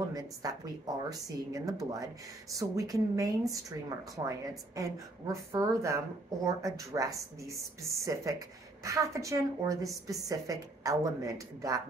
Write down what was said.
Elements that we are seeing in the blood so we can mainstream our clients and refer them or address the specific pathogen or the specific element that